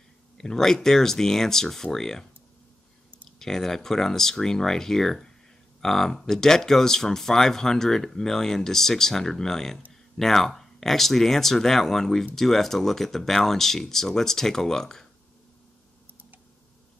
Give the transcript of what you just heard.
And right there's the answer for you, okay, that I put on the screen right here. The debt goes from 500 million to 600 million. Now, actually, to answer that one, we do have to look at the balance sheet. So let's take a look.